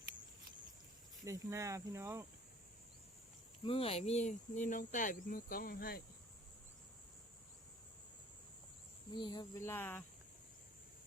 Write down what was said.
เด็กหน้าพี่น้อง เมื่อยมีนี่น้องใต้เป็นมือกล้องให้ นี่ครับเวลา